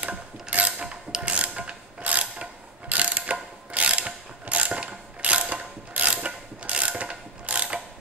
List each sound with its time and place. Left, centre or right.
0.0 s mechanisms: right
0.8 s mechanisms: centre
1.3 s mechanisms: right
2.9 s ratchet: right
6.2 s mechanisms: right